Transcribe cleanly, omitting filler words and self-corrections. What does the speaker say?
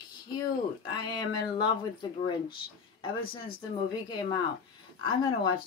Cute. I am in love with the Grinch ever since the movie came out. I'm going to watch.